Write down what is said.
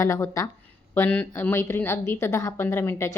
झाला होता. पण मैत्रीण अगदी तर 10-15 मिनटाच्या.